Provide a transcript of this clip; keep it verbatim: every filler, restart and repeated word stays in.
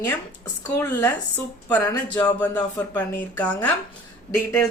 ஸ்கூலில் சூப்பரான ஜாப் வந்து ஆஃபர் பண்ணியிருக்காங்க. டீட்டெயில்.